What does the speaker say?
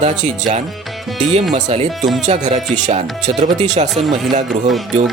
स्वादाची जान, DM मसाले तुमच्या घराची शान. छत्रपती शासन महिला गृह उद्योग.